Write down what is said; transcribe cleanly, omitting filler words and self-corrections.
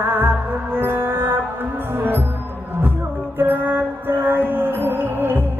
บงาม ลงกลางใจ